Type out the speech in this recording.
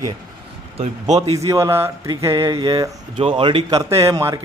है। तो बहुत इजी वाला ट्रिक है ये जो ऑलरेडी करते हैं मार्केट।